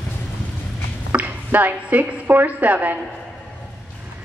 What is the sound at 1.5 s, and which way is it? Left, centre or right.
A woman's voice, right.